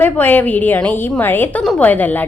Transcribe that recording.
പോയ വീഡിയോ ആണ്. ഈ മഴയത്തൊന്നും പോയതല്ല.